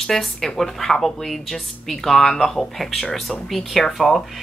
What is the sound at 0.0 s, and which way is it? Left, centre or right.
Speech, centre.